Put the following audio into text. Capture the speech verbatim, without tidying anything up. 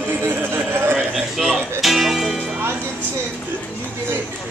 All right, next song. Okay, so I get ten, you get eight.